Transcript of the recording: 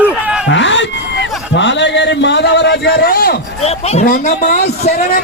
పాలయ్య గారి మాధవరాజు గారు రణమా శరణ.